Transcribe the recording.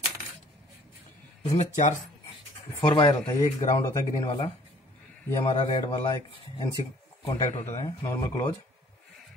इसमें 4 वायर होता है। ये एक ग्राउंड होता है ग्रीन वाला, ये हमारा रेड वाला एक एनसी कॉन्टैक्ट होता है नॉर्मल क्लोज।